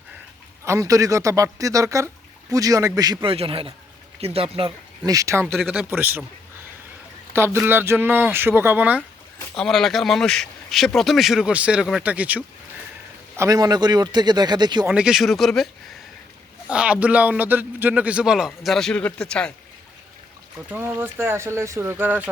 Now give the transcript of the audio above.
আন্তরিকতা বাড়তি দরকার, পুঁজি অনেক বেশি প্রয়োজন হয় না, কিন্তু আপনার নিষ্ঠা, আন্তরিকতায় পরিশ্রম। তো আবদুল্লাহর জন্য শুভকামনা। আমার এলাকার মানুষ, সে প্রথমে শুরু করছে এরকম একটা কিছু। আমি মনে করি ওর থেকে দেখা দেখি অনেকে শুরু করবে। আবদুল্লাহ, অন্যদের জন্য কিছু বলো যারা শুরু করতে চায়। প্রথম অবস্থায় আসলে শুরু করা।